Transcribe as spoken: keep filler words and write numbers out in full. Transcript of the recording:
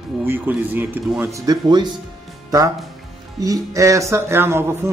O íconezinho aqui do antes e depois, tá? E essa é a nova função.